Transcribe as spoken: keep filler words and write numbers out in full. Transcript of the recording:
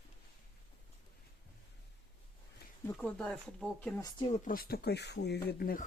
Викладаю футболки на стіл і просто кайфую від них.